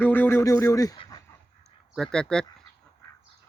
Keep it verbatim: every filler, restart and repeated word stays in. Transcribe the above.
오리 오리 오리 오리 오리. 꽥꽥꽥.